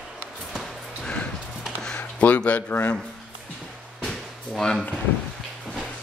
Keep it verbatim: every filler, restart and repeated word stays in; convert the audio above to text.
Blue bedroom, one.